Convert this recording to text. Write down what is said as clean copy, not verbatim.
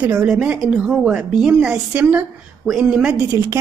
العلماء ان هو بيمنع السمنة، وان مادة.